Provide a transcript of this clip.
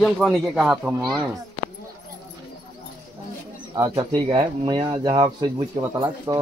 कौन के कहा था मैं। अच्छा ठीक है, मैं जहाँ सोच बुझ के बतला तो।